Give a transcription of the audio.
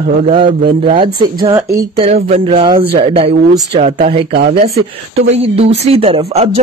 होगा वनराज से। जहां एक तरफ वनराज डाइवोर्स चाहता है काव्या से, तो वहीं दूसरी तरफ अब।